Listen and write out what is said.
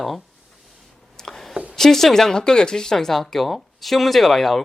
70점 이상 합격이에요. 70점 이상 합격. 쉬운 문제가 많이 나올.